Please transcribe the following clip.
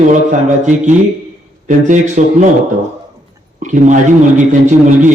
ओळख सांगायची की त्यांचं एक स्वप्न होतं की माझी मुलगी, त्यांची मुलगी.